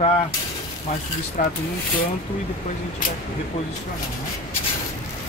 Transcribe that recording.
Mais substrato num canto e depois a gente vai reposicionar, né?